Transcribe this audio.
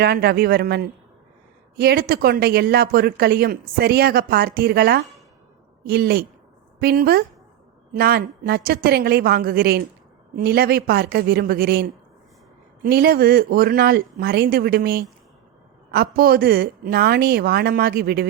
ரவிவர்மன். எடுத்துக்கொண்ட எல்லா பொருட்களையும் சரியாக பார்த்தீர்களா? இல்லை. பின்பு? நான் நட்சத்திரங்களை வாங்குகிறேன். நிலவை பார்க்க விரும்புகிறேன். நிலவு ஒரு நாள் மறைந்து விடுமே. அப்போது நானே வானமாகி விடுவேன்.